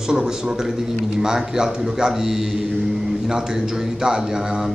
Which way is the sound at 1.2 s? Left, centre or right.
Centre.